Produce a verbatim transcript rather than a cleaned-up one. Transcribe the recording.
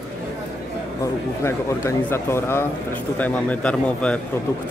Głównego organizatora. Też tutaj mamy darmowe produkty.